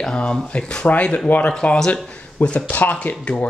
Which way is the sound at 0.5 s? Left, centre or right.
Left.